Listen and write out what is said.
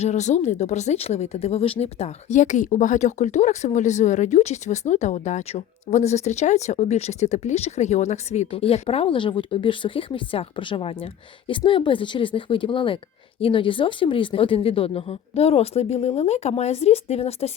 Розумний, доброзичливий та дивовижний птах, який у багатьох культурах символізує родючість, весну та удачу. Вони зустрічаються у більшості тепліших регіонах світу і, як правило, живуть у більш сухих місцях проживання. Існує безліч різних видів лелек, іноді зовсім різних один від одного. Дорослий білий лелека має зріст 97.